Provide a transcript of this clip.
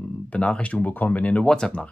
Benachrichtigung bekommen, wenn ihr eine WhatsApp-Nachricht